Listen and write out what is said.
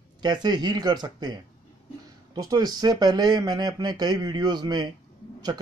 कैसे हील कर सकते हैं। दोस्तों, इससे पहले मैंने अपने कई वीडियोस में चक्र।